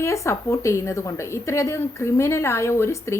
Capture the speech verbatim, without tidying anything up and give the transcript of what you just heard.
Support ചെയ്യുന്നത് കൊണ്ട്, ഇത്രയധികം ക്രിമിനലായ ഒരു സ്ത്രീ.